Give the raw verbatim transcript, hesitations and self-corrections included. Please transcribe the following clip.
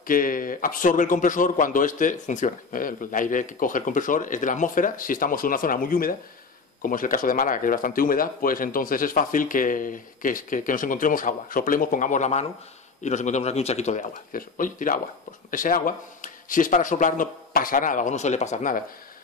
Que absorbe el compresor cuando éste funciona. El aire que coge el compresor es de la atmósfera. Si estamos en una zona muy húmeda, como es el caso de Málaga, que es bastante húmeda, pues entonces es fácil que, que, que, que nos encontremos agua. Soplemos, pongamos la mano y nos encontremos aquí un charquito de agua. Dices, oye, tira agua. Pues ese agua, si es para soplar, no pasa nada o no suele pasar nada.